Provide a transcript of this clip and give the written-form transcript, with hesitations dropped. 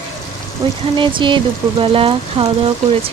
ওইখানে যেয়ে দুপুরবেলা খাওয়া দাওয়া করেছি।